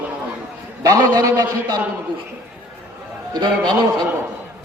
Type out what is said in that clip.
ভালো যারে বাসে তার কোনো দোষ নেই, এটা ভালোবাসার কথা।